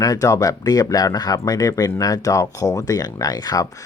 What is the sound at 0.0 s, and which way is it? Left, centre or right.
Speech, left.